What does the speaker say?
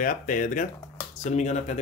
É a pedra. Se eu não me engano, a pedra